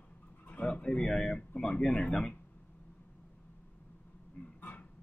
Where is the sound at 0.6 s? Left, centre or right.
Left.